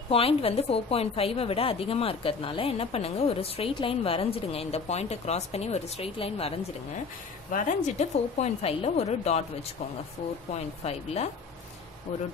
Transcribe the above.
Point வந்து 4.5 விட அதிகமாக இருக்கிறதுனால என்ன பண்ணுங்க, ஒரு ஸ்ட்ரெயிட் லைன் வரைஞ்சிடுங்க. இந்த பாயிண்ட்டை கிராஸ் பண்ணி ஒரு ஸ்ட்ரெயிட் லைன் வரைஞ்சிடுங்க. வரைஞ்சிட்டு 4.5ல ஒரு டாட் வச்சுக்கோங்க. 4.5ல ஒரு